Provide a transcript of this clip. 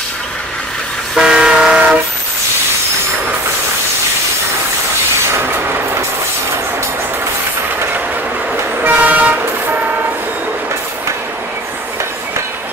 (no speech)